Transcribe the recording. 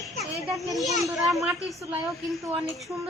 এই দেখেন বন্ধুরা, মাটির চুলায়ও কিন্তু অনেক সুন্দর।